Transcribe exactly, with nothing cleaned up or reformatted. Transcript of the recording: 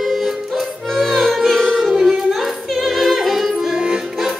Кто ставил мне на сердце.